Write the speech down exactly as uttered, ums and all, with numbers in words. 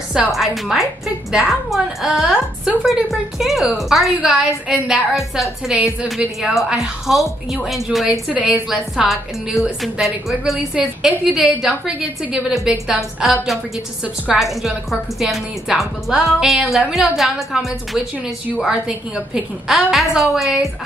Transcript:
So I might pick that one up. Super duper cute. All right, you guys, and that wraps up today's video. I hope you enjoyed today's Let's Talk new synthetic wig releases. If you did, don't forget to give it a big thumbs up. Don't forget to subscribe and join the Core Crew family down below. And let me know down in the comments which units you are thinking of picking up. As always,